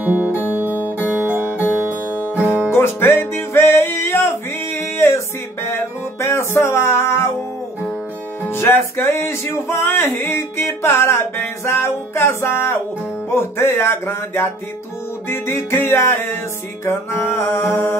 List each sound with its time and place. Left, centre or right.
0.0 s music: right
2.7 s music: left
8.5 s music: left